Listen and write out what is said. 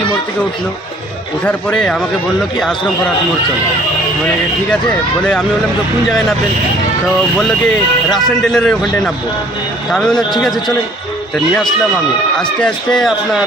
মোড় থেকে উঠলো, উঠার পরে আমাকে বললো কি আশ্রম পাড়ার মোড় চলো। মানে ঠিক আছে বলে আমি বললাম তো কোন জায়গায় নামবেন? তো বললো কি রাশন ডিলারের ওখানটায় নামবো। তা আমি বললাম ঠিক আছে চলেন। তো নিয়ে আসলাম আমি আস্তে আস্তে আপনার।